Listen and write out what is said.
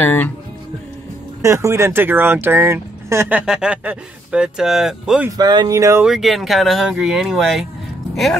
Turn. We done took a wrong turn. But we'll be fine, you know, we're getting kind of hungry anyway. Yeah, I